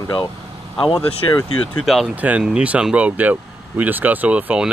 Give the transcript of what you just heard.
Go. I want to share with you the 2010 Nissan Rogue that we discussed over the phone.